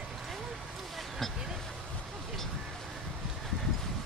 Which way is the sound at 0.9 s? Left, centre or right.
Centre.